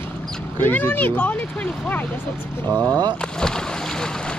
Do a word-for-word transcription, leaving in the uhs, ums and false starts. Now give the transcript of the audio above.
Crazy Even when you go on the twenty-four, I guess it's pretty. Oh.